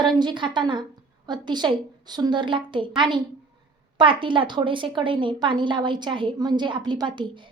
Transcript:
करंजी खाताना अतिशय सुंदर लागते. आणि पातीला थोडेसे कडेने पाणी लावायचे आहे, म्हणजे आपली पाती.